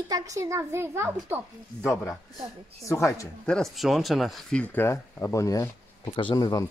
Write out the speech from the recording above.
I tak się nazywa utopiec. Dobra. Utopiec się Słuchajcie, teraz przyłączę na chwilkę, albo nie, pokażemy wam.